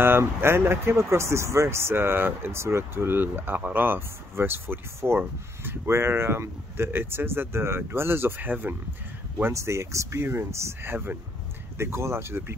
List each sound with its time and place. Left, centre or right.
0.0 s speech: right
9.5 s speech: right